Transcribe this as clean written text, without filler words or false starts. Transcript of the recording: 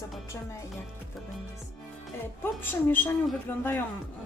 Zobaczymy, jak to będzie. Po przemieszaniu wyglądają.